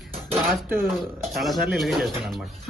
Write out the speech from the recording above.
Last చాలాసార్లు ఇలాగే చేశాను అనమాట.